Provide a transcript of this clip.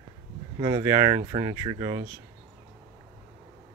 None of the iron furniture goes.